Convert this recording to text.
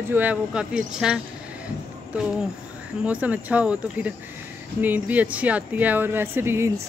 जो है वो काफ़ी अच्छा है, तो मौसम अच्छा हो तो फिर नींद भी अच्छी आती है। और वैसे भी।